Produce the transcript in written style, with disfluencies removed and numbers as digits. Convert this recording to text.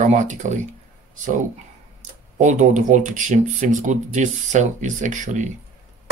Dramatically. So although the voltage seems good, this cell is actually